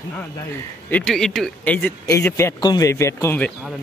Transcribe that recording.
একটু একটু এই যে পেট কমবে, পেট কমবে।